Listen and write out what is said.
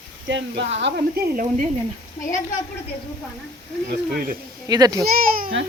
त्या आबानं ते लावून दिले ना. मग ह्याच बार पुढे तेच उठवा ना. इथं ठेव.